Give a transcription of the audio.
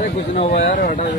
कुछ ना हुआ यार, हटा।